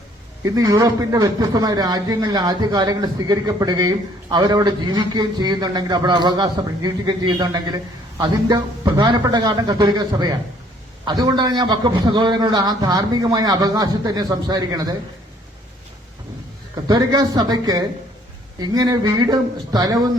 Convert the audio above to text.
ഇന്ന് യൂറോപ്പിന്റെ വ്യത്യസ്തമായ രാജ്യങ്ങളിൽ ആദ്യകാലങ്ങളിൽ സ്വീകരിക്കപ്പെടുകയും അവരവിടെ ജീവിക്കുകയും ചെയ്യുന്നുണ്ടെങ്കിൽ, അവിടെ അവകാശം ജീവിക്കുകയും ചെയ്യുന്നുണ്ടെങ്കിൽ അതിന്റെ പ്രധാനപ്പെട്ട കാരണം കത്തോലിക്ക സഭയാണ്. അതുകൊണ്ടാണ് ഞാൻ വഖഫ് സഹോദരങ്ങളോട് ആ ധാർമ്മികമായ അവകാശത്തെ ഞാൻ സംസാരിക്കണത്. കത്തോലിക്ക സഭയ്ക്ക് ഇങ്ങനെ വീടും സ്ഥലവും.